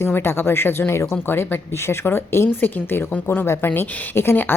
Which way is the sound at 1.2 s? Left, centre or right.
Left.